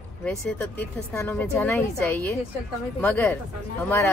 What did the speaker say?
वैसे तो तीर्थ स्थानों में जाना ही चाहिए, मगर हमारा।